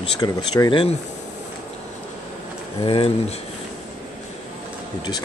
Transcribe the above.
You just got to go straight in, and you just